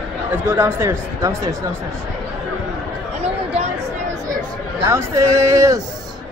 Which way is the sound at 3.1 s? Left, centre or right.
Right.